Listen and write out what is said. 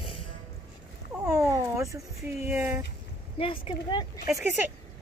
Åh, Sofie. Jeg skal begynde. Jeg skal se.